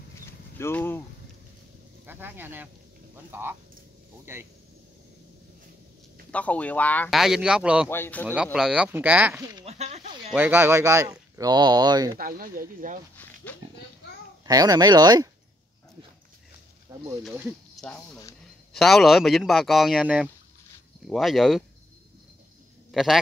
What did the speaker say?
Đu. Cá sát nha anh em. Bến cỏ, Củ Chi. Có khu ba. Cá dính gốc luôn. Mà gốc là gốc con cá. Quay coi, quay coi. Rồi. Thẻo này mấy lưỡi? 10 lưỡi. 6 lưỡi. 6 lưỡi mà dính 3 con nha anh em. Quá dữ. Cá sát.